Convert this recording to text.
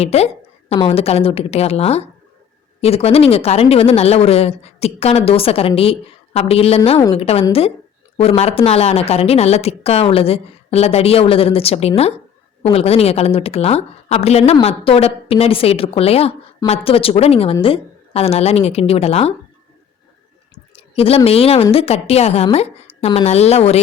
நம்ம வந்து கலந்து விட்டுக்கிட்டே வரலாம். இதுக்கு வந்து நீங்கள் கரண்டி வந்து நல்ல ஒரு திக்கான தோசை கரண்டி, அப்படி இல்லைன்னா உங்ககிட்ட வந்து ஒரு மரத்தினாலான கரண்டி நல்லா திக்காக உள்ளது, நல்லா தடியாக உள்ளது இருந்துச்சு அப்படின்னா உங்களுக்கு வந்து நீங்கள் கலந்து விட்டுக்கலாம். அப்படி இல்லைன்னா மத்தோட பின்னாடி சைடு இருக்கும் இல்லையா, மத்து வச்சு கூட நீங்கள் வந்து அதை நல்லா நீங்கள் கிண்டி விடலாம். இதில் மெயினாக வந்து கட்டியாகாமல் நம்ம நல்லா ஒரே